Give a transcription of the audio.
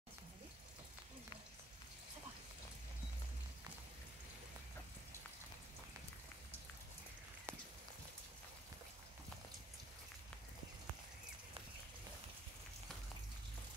(no speech)